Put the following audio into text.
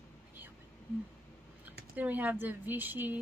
Then we have the Vichy.